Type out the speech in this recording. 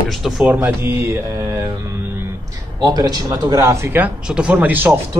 Sotto forma di opera cinematografica, sotto forma di software.